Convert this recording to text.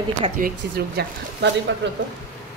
दिखाती हूँ एक चीज़, रुक जा भाभी, पकड़ो तो।